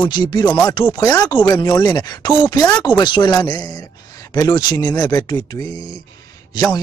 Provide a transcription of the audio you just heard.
ကြည်ပြီးတော့မှ ထိုဘုရားကိုပဲ မျှော်လင့်တယ်၊ ထိုဘုရားကိုပဲ စွဲလမ်းတယ်။ ဘယ်လိုအခြေအနေနဲ့ပဲတွေ့တွေ့ ရောက်။